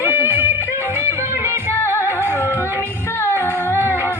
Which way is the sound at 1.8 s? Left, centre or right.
Left.